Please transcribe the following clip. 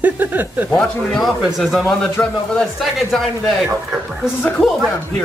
Watching The Office as I'm on the treadmill for the second time today. This is a cool down period.